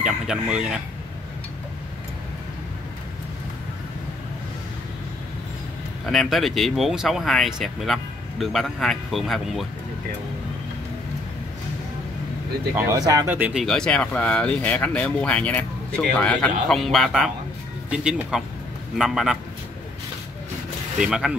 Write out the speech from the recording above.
250 nha anh em. Anh em tới địa chỉ 462/15 đường 3 tháng 2, phường 2 quận 10. Còn ở xa tới tiệm thì gửi xe hoặc là liên hệ Khánh để mua hàng nha anh em. Số điện thoại Khánh 038 9910 535. Tiệm Khánh.